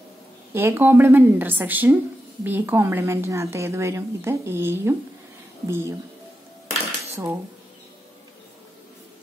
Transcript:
A complement intersection B കോംപ്ലിമെന്റിനകത്ത് ഏത് വരും? ഇത് എയും ബിയും. സോ